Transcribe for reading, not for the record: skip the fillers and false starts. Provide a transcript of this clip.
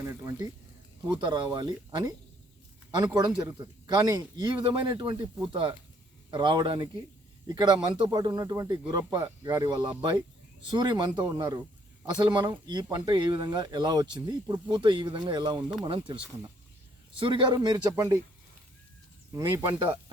అనేటువంటి పూత రావాలి అని అనుకోవడం జరుగుతుంది. కానీ ఈ విధమైనటువంటి పూత రావడానికి ఇక్కడ మనతో పాటు ఉన్నటువంటి గురప్ప గారి వాళ్ళ అబ్బాయి సూరి మనతో ఉన్నారు. అసలు మనం ఈ పంట ఏ విధంగా ఎలా వచ్చింది, ఇప్పుడు పూత ఈ విధంగా ఎలా ఉందో మనం తెలుసుకుందాం. సూరి గారు, మీరు చెప్పండి, మీ పంట.